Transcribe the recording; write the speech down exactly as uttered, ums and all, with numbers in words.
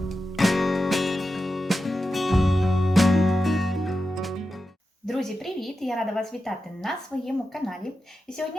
Друзі, привіт! Я рада вас вітати на своєму каналі. І сьогодні